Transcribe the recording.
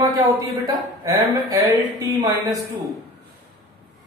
क्या होती है बेटा? MLT -2।